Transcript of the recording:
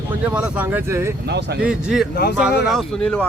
म्हणजे मला सांगायचं आहे की जी माझं नाव सुनील.